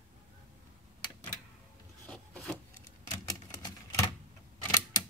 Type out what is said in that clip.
(no speech)